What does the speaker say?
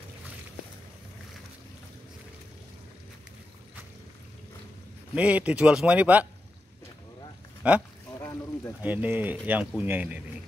Ini dijual semua ini, Pak? Hah? Ini yang punya ini nih.